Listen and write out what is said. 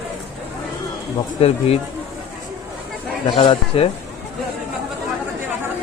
ভক্তের ভিড় দেখা যাচ্ছে।